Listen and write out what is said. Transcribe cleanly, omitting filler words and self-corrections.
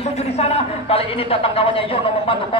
Di sana kali ini datang kawannya Yono membantu.